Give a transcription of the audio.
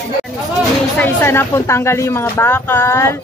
Isa-isa na pong tanggalin yung mga bakal.